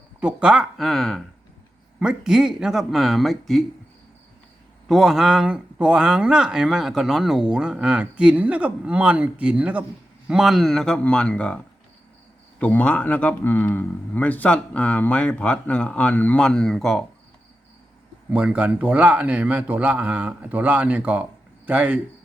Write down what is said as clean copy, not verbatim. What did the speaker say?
ตั๋วกะ ไม้กินะครับ ไม้กิ ตั๋วหางนะ หันก่อ ก็นอนหนูนะ กิ๋นนะครับ หมั่นกิ๋นนะครับ หมั่นนะครับ หมั่นก็ตั๋วมะนะครับ ไม้ซัด ไม้ผัดนะครับ อันหมั่นก็เหมือนกั๋น ตั๋วละนี่หันก่อ ตั๋วละ ตั๋วละนี่ก็ใจ๊